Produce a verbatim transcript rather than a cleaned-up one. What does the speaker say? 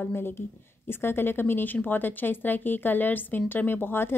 मिलेगी। इसका colour combination बहुत अच्छा है। इस तरह के कलर्स विंटर में बहुत।